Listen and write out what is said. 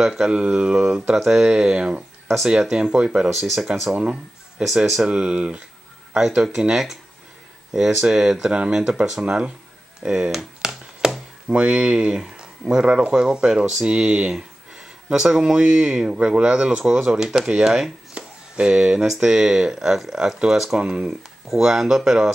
Lo traté hace ya tiempo, pero sí se cansa uno. Ese es el EyeToy Kinect. Es entrenamiento personal. Muy, muy raro juego, pero sí no es algo muy regular de los juegos de ahorita que ya hay. En este actúas con jugando, pero.